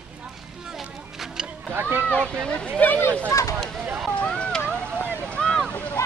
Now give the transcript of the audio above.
I can't go up there with you.